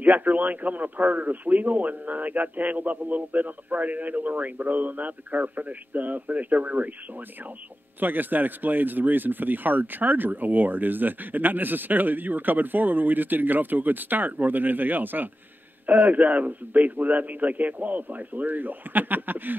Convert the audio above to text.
Injector line coming apart at Oswego, and I got tangled up a little bit on the Friday night of Lorain. But other than that, the car finished every race. So anyhow, so I guess that explains the reason for the Hard Charger Award, is that and not necessarily that you were coming forward, but we just didn't get off to a good start more than anything else, huh? Exactly. Basically, that means I can't qualify, so there you go.